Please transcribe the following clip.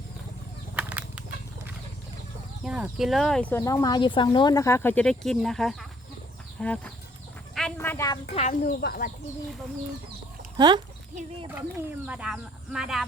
เนี่ยกินเลย ส่วนน้องหมาอยู่ฝั่งโน้นนะคะ เขาจะได้กินนะคะ ค่ะ อันมาดามถามหนูบอกว่าทีวีบ่มี ฮะ ทีวีบ่มีมาดามมาดาม